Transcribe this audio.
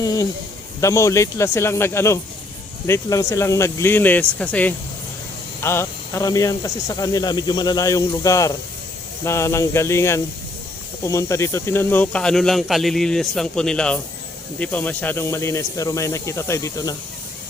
Damo, late lang silang naglinis kasi karamihan kasi sa kanila medyo malalayong lugar na nanggalingan na pumunta dito. Tinan mo, kaano lang, kalilinis lang po nila. Oh. Hindi pa masyadong malinis pero may nakita tayo dito na.